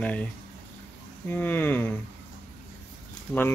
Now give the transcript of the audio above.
ใน มัน